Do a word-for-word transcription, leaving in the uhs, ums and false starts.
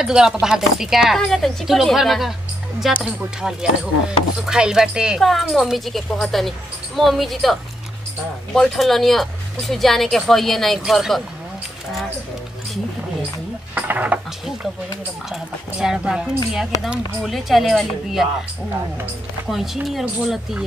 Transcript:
दुआरा पर बाहर देखती का? कहाँ जातन? तू लोग घर में का जात रही, उठा लिया हो, सुखाइल बाटे। का मम्मी जी के कहतनी? मम्मी जी तो बैठल रहनी, कुछ जाने के हइए नहीं घर का। ठीक बिया जी। ठीक तो बोले के चार चार बाकुन बिया के एकदम बोले चाले वाली बिया, उ कैंची नियर बोलती।